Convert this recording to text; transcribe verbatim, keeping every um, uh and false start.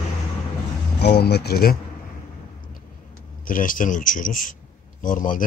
Avometrede dirençten ölçüyoruz. Normalde.